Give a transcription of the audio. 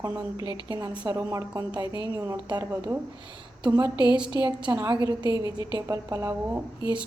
ಒಂದು ಪ್ಲೇಟ್ಗೆ ನಾನು ಸರ್ವ್ ಮಾಡ್ಕೊತಾ ಇದ್ದೀನಿ. ನೀವು ನೋಡ್ತಾ ಇರ್ಬೋದು, ತುಂಬ ಟೇಸ್ಟಿಯಾಗಿ ಚೆನ್ನಾಗಿರುತ್ತೆ ಈ ವೆಜಿಟೇಬಲ್ ಪಲಾವು. ಎಷ್ಟು.